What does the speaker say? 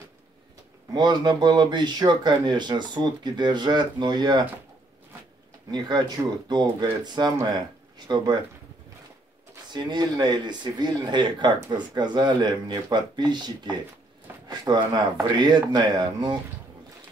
Можно было бы еще, конечно, сутки держать, но я не хочу долго это самое, чтобы синильное или сивильное, как-то сказали мне подписчики, что она вредная. Ну,